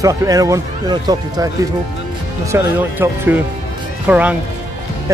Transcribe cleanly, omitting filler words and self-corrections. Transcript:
Talk to anyone, they don't talk to Thai people. They certainly don't talk to Farang.